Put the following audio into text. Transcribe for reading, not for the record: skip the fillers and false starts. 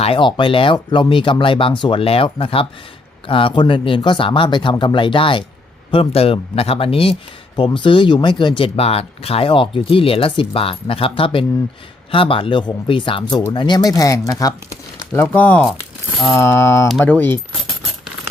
ายออกไปแล้ว เรามีกำไรบางส่วนแล้วนะครับ คนอื่นๆก็สามารถไปทำกำไรได้เพิ่มเติมนะครับ อันนี้ผมซื้ออยู่ไม่เกิน 7 บาท ขายออกอยู่ที่เหรียญละ 10 บาทนะครับ ถ้าเป็น 5 บาทเรือหงส์ปี 30 อันนี้ไม่แพงนะครับ แล้วก็ มาดูอีก